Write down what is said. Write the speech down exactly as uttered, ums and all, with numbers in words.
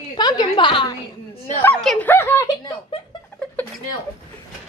Pumpkin pie. Milk. Pumpkin pie. Milk. Milk.